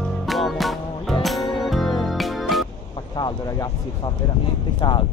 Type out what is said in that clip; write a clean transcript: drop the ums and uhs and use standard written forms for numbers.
Duomo, yeah! Fa caldo ragazzi, fa veramente caldo.